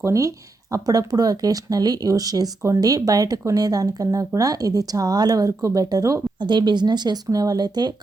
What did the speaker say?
అప్పుడప్పుడు occasionally use చేసుకోండి. బయట కొనేదానికన్నా కూడా ఇది చాలా వరకు బెటరు. అదే బిజినెస్ చేసుకునే వాళ్ళైతే.